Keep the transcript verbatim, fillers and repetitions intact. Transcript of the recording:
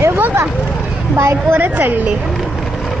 हे बघा, बाईकवरच चढले.